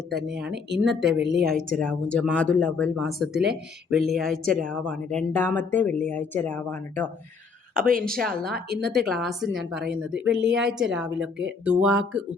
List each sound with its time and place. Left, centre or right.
0.1 s speech: centre
1.2 s a woman's voice: right
1.5 s speech: centre
7.7 s a woman's voice: right
9.0 s speech: centre